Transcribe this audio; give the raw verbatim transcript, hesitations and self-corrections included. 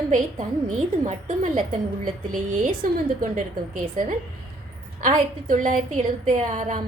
தன் மீது மட்டுமல்ல, தன் உள்ளத்திலேயே சுமந்து கொண்டிருக்கும் கேசவன் ஆயிரத்தி தொள்ளாயிரத்தி எழுபத்தி ஆறாம்.